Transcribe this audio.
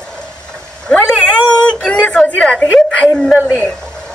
मैले किन्ने सोचिरहेको थिएँ कि फाइनल्ली।